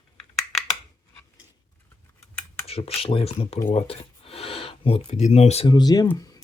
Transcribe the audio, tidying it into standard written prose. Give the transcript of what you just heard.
Щоб шлейф не порвати. От, під'єднався роз'єм.